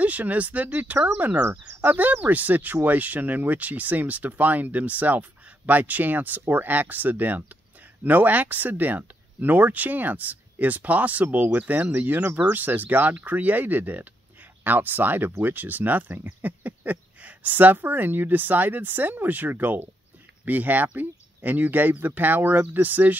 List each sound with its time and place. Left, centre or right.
0.0 s speech: right